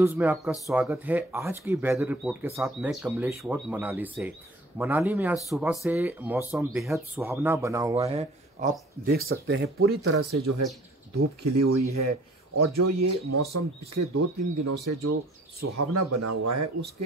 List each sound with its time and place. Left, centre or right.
0.0 s speech: centre; by 9.8 s right
10.0 s speech: right
11.5 s speech: right
15.9 s speech: right